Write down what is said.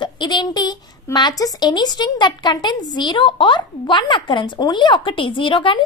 ఇదేంటి? Matches any string that contain 0 or 1 occurrence. Only ఒకటి, 0 కానీ.